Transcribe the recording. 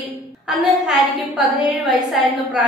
അന്ന് ഹാരിക്ക് 17 വയസ്സായിരുന്നു പ്രായം.